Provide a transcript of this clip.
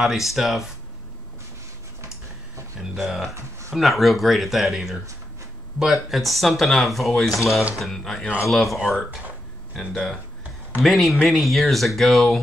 Stuff. And I'm not real great at that either. But it's something I've always loved, and I love art. And many, many years ago,